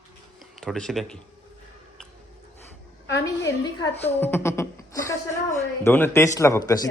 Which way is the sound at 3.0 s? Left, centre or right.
Left.